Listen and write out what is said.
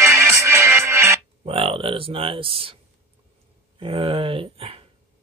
Wow, that is nice. Alright.